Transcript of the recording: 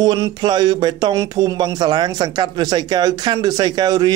4ផ្លូវបេតុងភូមិបឹងសាឡាងសង្កាត់ឫស្សីកែវខណ្ឌឫស្សីកែវ។